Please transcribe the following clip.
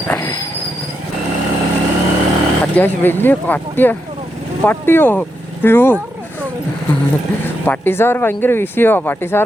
അത്യാവശ്യം വലിയ പട്ടിയോ? അയ്യോ, പട്ടി സാർ ഭയങ്കര വിഷയമാ. പട്ടി സാർ.